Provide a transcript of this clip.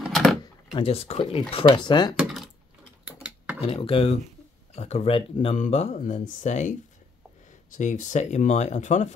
And just quickly press it, and it will go like a red number, and then save. So you've set your mic. I'm trying to